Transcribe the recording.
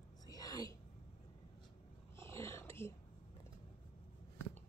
Say hi. Yeah, do you?